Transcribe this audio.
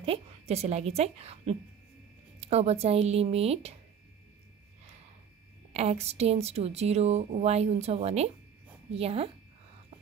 थिएँ। त्यसै लागि चाहिँ अब चाहिँ limit x tends to 0 y हुन्छ भने यहाँ।